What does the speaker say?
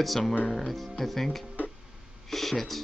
Somewhere, I think. Shit.